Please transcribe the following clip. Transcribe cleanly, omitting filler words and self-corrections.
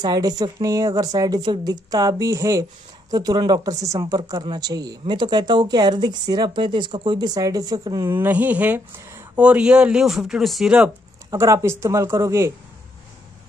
Side effect नहीं है। अगर साइड इफेक्ट दिखता भी है तो तुरंत डॉक्टर से संपर्क करना चाहिए। मैं तो कहता हूँ कि आयुर्वेदिक सिरप है तो इसका कोई भी साइड इफेक्ट नहीं है। और यह लिव 52 सिरप अगर आप इस्तेमाल करोगे।